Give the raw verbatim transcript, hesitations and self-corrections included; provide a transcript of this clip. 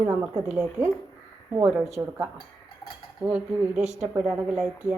നമുക്കിതിലേക്ക് മോരൊഴിച്ച് കൊടുക്കാം. നിങ്ങൾക്ക് വീഡിയോ ഇഷ്ടപ്പെടുകയാണെങ്കിൽ ലൈക്ക് ചെയ്യാൻ.